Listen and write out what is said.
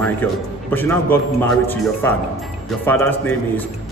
Michael. But she now got married to your father. Your father's name is